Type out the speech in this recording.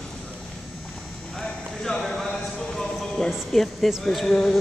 Yes, if this was really